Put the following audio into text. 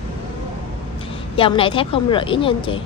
Dòng này thép không rỉ nha anh chị.